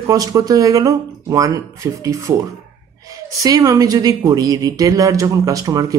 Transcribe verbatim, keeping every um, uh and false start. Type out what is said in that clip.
Cost কত হয়ে গেল? One fifty four. Same আমি যদি করি, রিটেলার যখন কাস্টমারকে